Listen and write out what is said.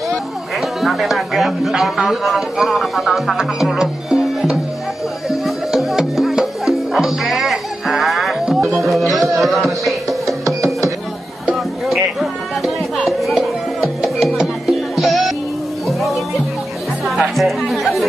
Nate nanggap tahun-tahun 80 apa tahun 90. Oke. Nah. Monggo Mas. Oke. Oke.